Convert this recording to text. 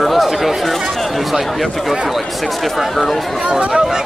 Hurdles to go through. There's like, you have to go through like 6 different hurdles before the cop.